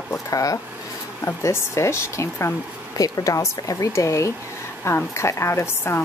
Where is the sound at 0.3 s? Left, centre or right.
Left.